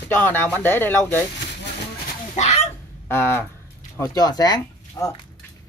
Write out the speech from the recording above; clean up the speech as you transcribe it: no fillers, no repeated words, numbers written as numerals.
Cho hồi nào mà anh để đây lâu vậy? Sáng. À, hồi cho sáng. Ờ.